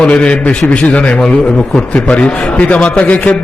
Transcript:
বেশি বেশি যেন আমল করতে পারি, পিতামাতাকে।